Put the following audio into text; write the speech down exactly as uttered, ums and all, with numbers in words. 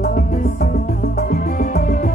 Rasa.